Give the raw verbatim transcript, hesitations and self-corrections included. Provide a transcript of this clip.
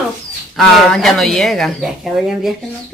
Ah, ya no llega. Ya que habían días que no.